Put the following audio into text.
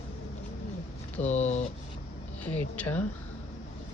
তো এইটা।